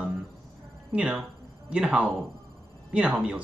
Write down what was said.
You know how meals.